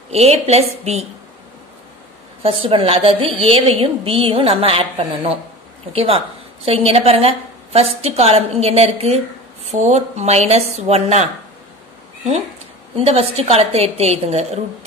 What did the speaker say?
A plus B first பண்ணலாம். அதாவது ஏவையும் பியும் நம்ம ஆட் பண்ணணும். ஓகேவா? ஸோ இங்க என்ன பாருங்க, ஃபர்ஸ்ட் காலம் இங்க என்ன இருக்கு? 4 மைனஸ் 1. இந்த ஃபர்ஸ்ட் காலத்தை எடுத்து எழுதுங்க. ரூட்.